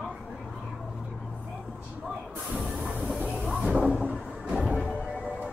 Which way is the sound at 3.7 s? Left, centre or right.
Centre.